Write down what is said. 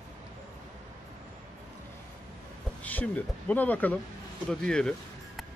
Şimdi buna bakalım. Bu da diğeri.